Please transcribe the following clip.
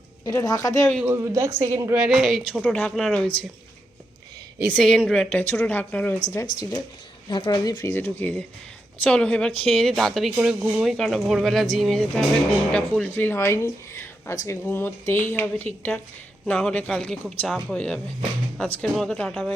এটা ঢাকা দিয়ে ওই দেখ সেকেন্ড ড্রয়ারে এই ছোটো ঢাকনা রয়েছে, এই সেকেন্ড ড্রয়ারটায় ছোটো ঢাকনা রয়েছে, দেখ স্টিলের ঢাকনা দিয়ে ফ্রিজে ঢুকিয়ে দে। চলো এবার খেয়ে দিয়ে তাড়াতাড়ি করে ঘুমোই, কারণ ভোরবেলা জিমে যেতে হবে। ঘুমটা ফুলফিল হয়নি আজকে, ঘুমোতেই হবে ঠিকঠাক, না হলে কালকে খুব চাপ হয়ে যাবে। আজকের মতো টাটা, বাই।